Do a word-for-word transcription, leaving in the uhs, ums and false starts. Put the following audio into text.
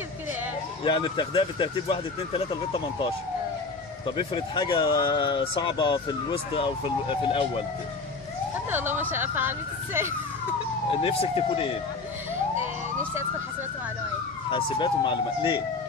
كده يعني. يعني بتاخدها بالترتيب واحد اتنين تلاتة لغاية تمنتاشر. طب افرض حاجة صعبة في الوسط أو في ال- في الأول. قدر الله ما شاء فعل، إزاي. نفسك تكون إيه؟ آه، نفسي ادخل حاسبات ومعلومات. حاسبات ومعلومات، ليه؟